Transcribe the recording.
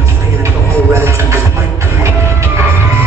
Saying that the whole attitude is.